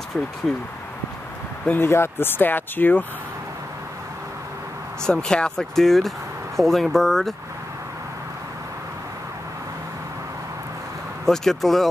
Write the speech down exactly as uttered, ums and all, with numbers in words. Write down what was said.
It's pretty cool. Then you got the statue. Some Catholic dude holding a bird. Let's get the little